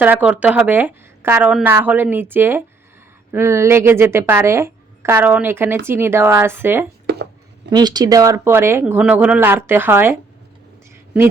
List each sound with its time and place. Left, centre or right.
0.0 s a woman's voice: centre
7.1 s a sound: right
7.7 s a woman's voice: centre